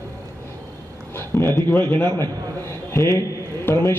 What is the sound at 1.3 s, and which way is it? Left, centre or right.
Speech, left.